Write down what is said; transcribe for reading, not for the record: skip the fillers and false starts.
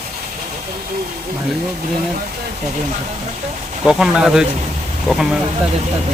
ভাইও ব্রেনের প্রবলেম। কখন নাগাদ হয়েছে? কখন নাগাদ? 1টা 1:30।